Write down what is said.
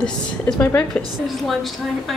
This is my breakfast. It's lunchtime.